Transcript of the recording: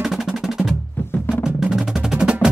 (no speech)